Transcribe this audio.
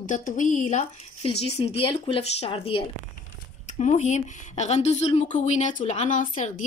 طويلة في الجسم ديالك ولا في الشعر ديالك. مهم غندوزو المكونات والعناصر.